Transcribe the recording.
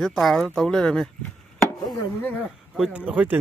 ꯇꯥ ꯇꯧ ꯂꯩꯔꯝꯃꯦ꯫ ꯑꯩꯈꯣꯏ꯫